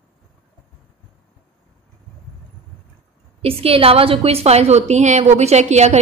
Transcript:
इसके अलावा जो क्विज़ फाइल्स होती हैं वो भी चेक किया करें।